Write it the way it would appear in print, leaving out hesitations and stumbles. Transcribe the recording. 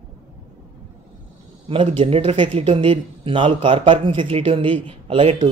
మనకు generator facility ఉంది, 4 car parking facility ఉంది, అలాగే 2.